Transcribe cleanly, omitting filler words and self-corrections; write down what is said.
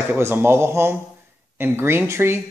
It was a mobile home, and Greentree